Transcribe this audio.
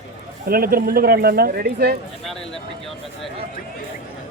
పిల్లలిద్దరు ముందుకు రండి అన్న. Ready sir.